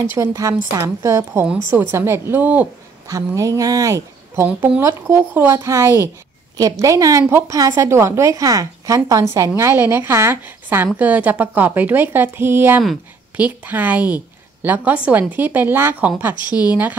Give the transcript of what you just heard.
ชวนทำสามเกลอผงสูตรสำเร็จรูปทำง่ายๆผงปรุงรสคู่ครัวไทยเก็บได้นานพกพาสะดวกด้วยค่ะขั้นตอนแสนง่ายเลยนะคะสามเกลอจะประกอบไปด้วยกระเทียมพริกไทยแล้วก็ส่วนที่เป็นรากของผักชีนะคะ